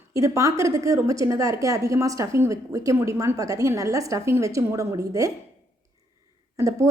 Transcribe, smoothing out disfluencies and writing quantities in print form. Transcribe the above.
இது பார்க்குறதுக்கு ரொம்ப சின்னதாக இருக்குது, அதிகமாக ஸ்டஃபிங் வைக்க முடியுமான்னு பார்க்காதீங்க. நல்லா ஸ்டஃபிங் வச்சு மூட முடியுது. அந்த பூ.